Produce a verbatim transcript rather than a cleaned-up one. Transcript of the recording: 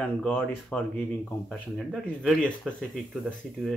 And God is forgiving, compassionate. That is very specific to the situation.